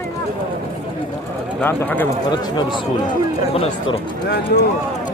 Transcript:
اللي عنده حاجة ما يفرطش فيها بسهولة، ربنا يسترها.